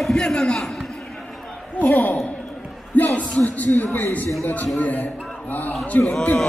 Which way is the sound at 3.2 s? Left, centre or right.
Left.